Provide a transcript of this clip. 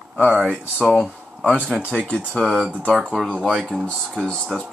Alright, so I'm just going to take you to the Dark Lord of the Lycans, because that's